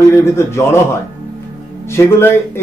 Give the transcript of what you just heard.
শরীরের ভিতর জড়ো হয়, সেগুলোই।